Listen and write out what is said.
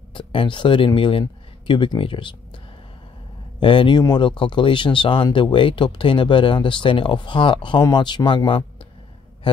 and 13 million cubic meters. New model calculations are underway to obtain a better understanding of how much magma has.